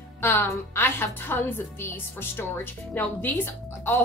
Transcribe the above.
I have tons of these for storage. Now these all